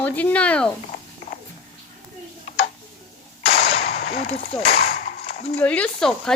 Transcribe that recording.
어딨나요? 오, 됐어. 문 열렸어.